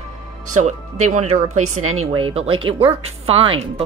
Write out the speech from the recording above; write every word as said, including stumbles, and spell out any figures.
So they wanted to replace it anyway, but like it worked fine.